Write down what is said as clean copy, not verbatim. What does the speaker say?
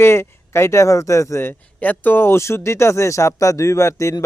কাইটা ফেলতেছে। এত ওষুধ দিতেছে সপ্তাহ দুইবার তিনবার।